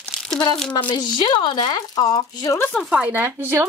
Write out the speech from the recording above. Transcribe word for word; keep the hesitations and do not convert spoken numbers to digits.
Tym razem mamy zielone. O, zielone są fajne. Zielone.